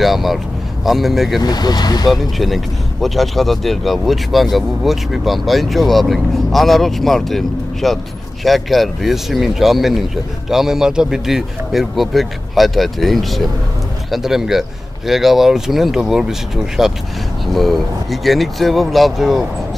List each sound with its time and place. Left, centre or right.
0.0 s vehicle: centre
0.8 s speech: centre
1.4 s speech: left
2.0 s speech: centre